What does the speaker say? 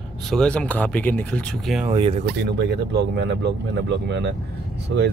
So guys हम खा P के निकल चुके हैं और ये देखो तीनों भाई कहते हैं ब्लॉग में आना, ब्लॉग में आना, ब्लॉग में आना। So guys.